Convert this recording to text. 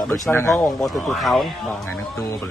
ដូចឆ្នាំផងបងបទទូថោនបាទ ថ្ងៃហ្នឹងតួ។